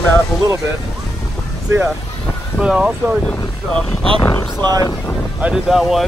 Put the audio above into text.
Up a little bit. So yeah, but also I did this off loop slide. I did that one.